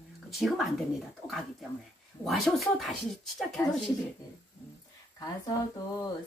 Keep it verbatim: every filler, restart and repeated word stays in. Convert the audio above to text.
지금 안 됩니다. 또 가기 때문에. 와셔서 다시 시작해서 십 일. 다시 십 일. 음. 가서도.